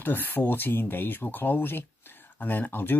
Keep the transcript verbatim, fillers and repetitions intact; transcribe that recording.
After fourteen days, we'll close it, and then I'll do